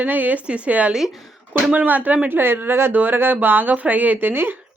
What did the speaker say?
వేసి తీసేయాలి. కుడుములు మాత్రం ఇట్లా ఎర్రగా దోరగా బాగా ఫ్రై అయితేనే.